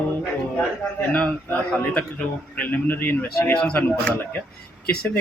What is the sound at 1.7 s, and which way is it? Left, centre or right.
A man's voice, centre.